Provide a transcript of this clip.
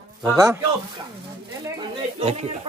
¿Verdad? Es que